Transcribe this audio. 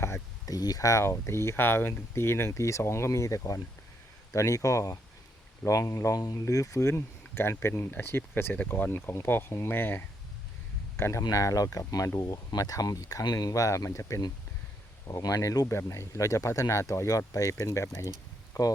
ตีข้าวตีข้าวตี 1ตี 2ก็มีแต่ก่อน ตอนนี้ก็ ลองรื้อฟื้นการเป็นอาชีพเกษตรกรของพ่อของแม่ การทำนาเรากลับมาดูมาทำอีกครั้งหนึ่งว่ามันจะเป็น ออกมาในรูปแบบไหน เราจะพัฒนาต่อยอดไปเป็นแบบไหน ก็